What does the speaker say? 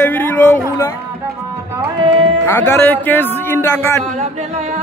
Wiri lo xuna a gare 15 i ndangaan.